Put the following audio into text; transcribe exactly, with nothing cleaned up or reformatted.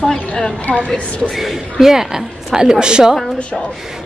Like um, Harvest or something. Yeah, it's like a little shop. Like, We found a shop.